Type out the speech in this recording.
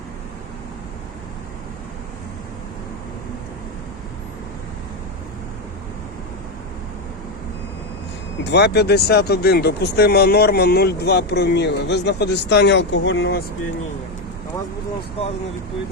2,51. Допустима норма 0,2 проміле. Ви знаходитесь в стані алкогольного сп'яніння. На вас буде складено відповідно.